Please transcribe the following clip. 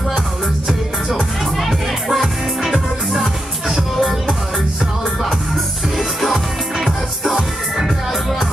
Let's take a tour. Midwest, dirty South, show 'em what it's all about. East Coast, West Coast, gather round.